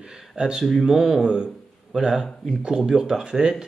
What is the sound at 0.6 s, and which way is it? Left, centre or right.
Speech, centre.